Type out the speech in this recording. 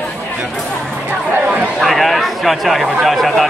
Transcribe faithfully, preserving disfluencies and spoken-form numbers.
Hey guys, John Chow here from John Chow dot.